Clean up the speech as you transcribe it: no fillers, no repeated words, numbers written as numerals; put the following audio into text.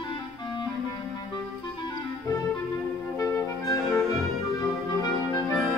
(no speech)